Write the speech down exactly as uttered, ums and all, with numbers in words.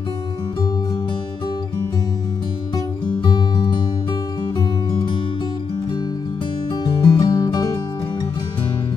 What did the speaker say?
(no speech)